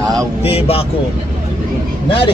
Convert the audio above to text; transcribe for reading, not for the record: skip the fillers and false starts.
Te bako. Na de.